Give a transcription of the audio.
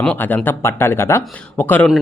అదంతా పట్టాలి కదా. ఒక 2